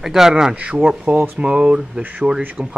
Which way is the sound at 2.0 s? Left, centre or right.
Right.